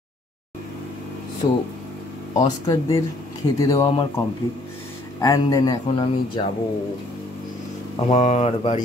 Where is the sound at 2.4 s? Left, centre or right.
Left.